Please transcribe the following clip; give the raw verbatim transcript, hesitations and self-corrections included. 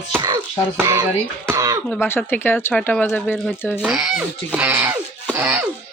সাড়ে ছয়টা গাড়ি। বাসা থেকে ছয়টা বাজে বের হইতে হবে। টিকিট।